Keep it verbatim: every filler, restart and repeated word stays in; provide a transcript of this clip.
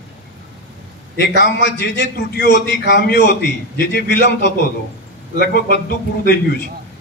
એ કામમાં જે જે ત્રુટીઓ હતી, ખામીઓ હતી, જે જે વિલંબ થતો હતો, લગભગ બધું પૂરું થઈ ગયું છે.